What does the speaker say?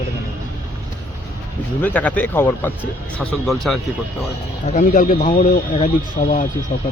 বিভিন্ন জায়গা থেকে খবর পাচ্ছি, শাসক দল ছাড়া কি করতে পারে। আগামীকালকে ভাঙড়েও একাধিক সভা আছে সরকার।